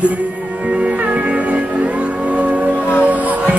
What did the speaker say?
(no speech)